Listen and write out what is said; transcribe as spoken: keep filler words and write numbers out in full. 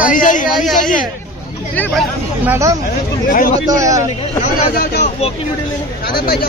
Manisha ji, Manisha ji. Madam. बताओ यार।